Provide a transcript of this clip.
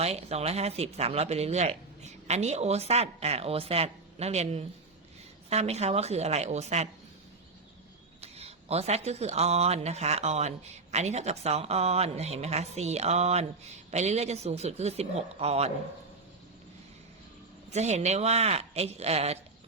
250 300 ไปเรื่อยๆ อันนี้ OZ OZ นักเรียน ทราบไหมคะว่าคืออะไร OZ OZ ก็คือ on นะคะ on อันนี้เท่ากับ 2 ออน เห็นไหมคะ 4 ออน ไปเรื่อยๆจนสูงสุดคือ 16 ออน จะเห็นได้ว่าไอ